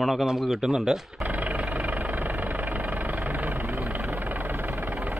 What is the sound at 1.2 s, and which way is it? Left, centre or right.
Vehicle, right.